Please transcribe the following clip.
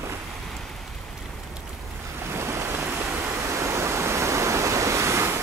(no speech)